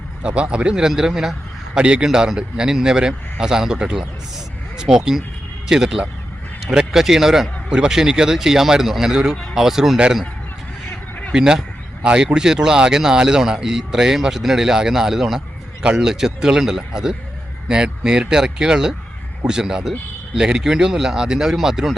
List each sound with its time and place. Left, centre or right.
0.2 s speech: centre
11.3 s speech: centre